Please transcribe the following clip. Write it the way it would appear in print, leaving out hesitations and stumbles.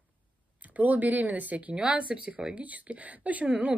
Про беременность, всякие нюансы психологические. В общем, ну,